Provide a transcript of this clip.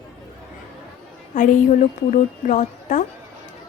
আর এই হলো পুরো রথটা।